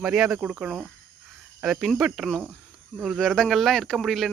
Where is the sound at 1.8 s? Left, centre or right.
Centre.